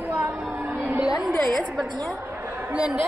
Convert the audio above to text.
Uang Belanda ya sepertinya. Belanda.